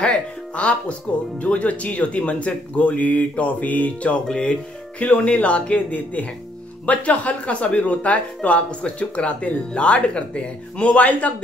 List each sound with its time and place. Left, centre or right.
0.0 s music: left
1.4 s speech: left